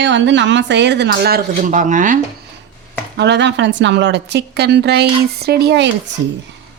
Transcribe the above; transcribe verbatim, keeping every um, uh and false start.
வந்து நம்ம செய்கிறது நல்லா இருக்குதும்பாங்க. அவ்வளோதான் ஃப்ரெண்ட்ஸ், நம்மளோட chicken rice ready ஆயிடுச்சு.